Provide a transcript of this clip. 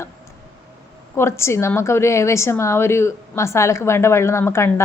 കുറച്ച് നമുക്കൊരു ഏകദേശം ആ ഒരു മസാലക്ക് വേണ്ട വെള്ളം നമുക്ക്.